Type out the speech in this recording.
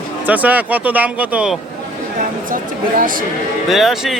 চাচা কত দাম? কত দাম চাচ্ছে 82। 82।